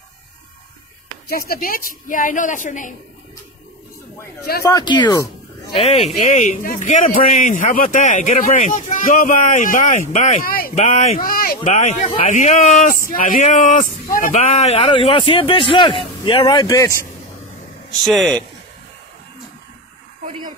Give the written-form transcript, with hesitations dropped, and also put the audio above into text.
Just a bitch? Yeah, I know that's your name. Just a bitch. Fuck you. Hey, get a brain. How about that? Get a brain. Go bye, bye, bye, bye, bye. Adios, adios, bye. I don't, you want to see it, bitch? Look. Yeah, right, bitch. Shit. Holding up.